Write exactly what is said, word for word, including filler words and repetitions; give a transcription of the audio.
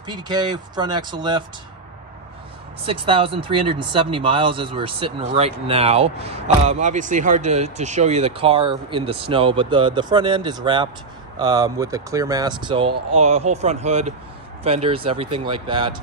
P D K front axle lift, six thousand three hundred seventy miles as we're sitting right now. Um, obviously hard to, to show you the car in the snow, but the, the front end is wrapped um, with a clear mask, so a whole front hood, fenders, everything like that.